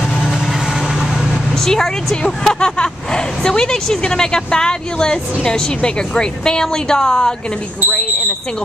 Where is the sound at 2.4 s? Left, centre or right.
Centre.